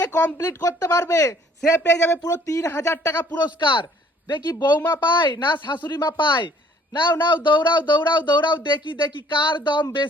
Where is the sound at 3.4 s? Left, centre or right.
Left.